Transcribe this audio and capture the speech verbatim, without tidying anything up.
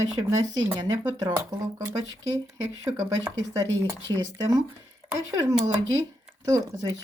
Щоб насіння не потрапило в кабачки. Якщо кабачки старі, їх чистимо. Якщо ж молоді, то звичайно.